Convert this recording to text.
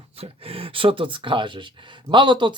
Що тут скажеш? Мало тут.